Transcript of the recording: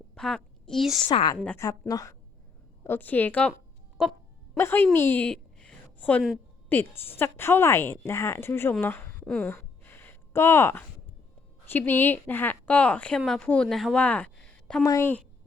ภาคอีสานนะครับเนาะ โอเคก็ไม่ค่อยมี คนติดสักเท่าไหร่นะฮะท่านผู้ชมเนาะ ก็ คลิปนี้นะฮะก็แค่มาพูดนะคะว่าทำไม